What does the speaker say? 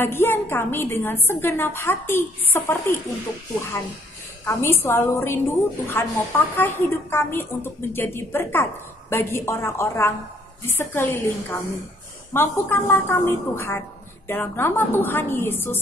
Bagian kami dengan segenap hati seperti untuk Tuhan. Kami selalu rindu Tuhan mau pakai hidup kami untuk menjadi berkat bagi orang-orang di sekeliling kami. Mampukanlah kami Tuhan, dalam nama Tuhan Yesus.